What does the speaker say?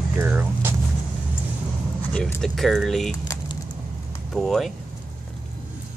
Girl. There's the curly boy.